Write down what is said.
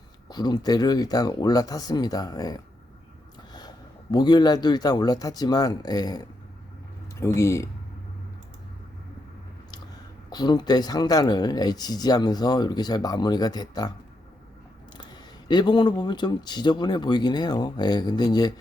구름대를 일단 올라탔습니다. 예. 목요일 날도 일단 올라탔지만, 예, 여기 구름대 상단을 지지하면서 이렇게 잘 마무리가 됐다. 일봉으로 보면 좀 지저분해 보이긴 해요. 예, 근데 이제